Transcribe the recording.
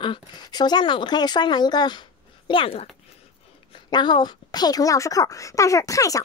啊。首先呢，我可以拴上一个链子，然后配成钥匙扣，但是太小。